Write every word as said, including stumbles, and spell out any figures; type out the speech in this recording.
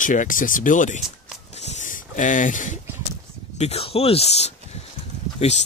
Accessibility. And because this